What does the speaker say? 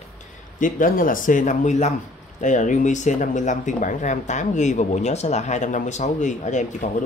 Tiếp đến nữa là C55. Đây là Realme C55 phiên bản RAM 8GB và bộ nhớ sẽ là 256GB. Ở đây em chỉ còn có.